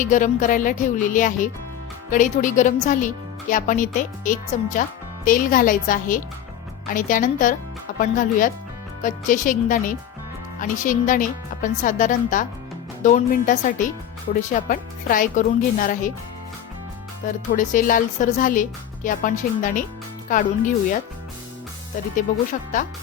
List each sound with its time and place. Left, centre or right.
0.0 s speech: left
17.5 s speech: left